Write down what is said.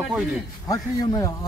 Koydu. Haşin yemeği.